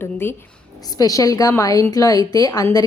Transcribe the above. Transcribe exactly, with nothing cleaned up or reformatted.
ఉంటుంది. స్పెషల్గా మా ఇంట్లో అయితే అందరి.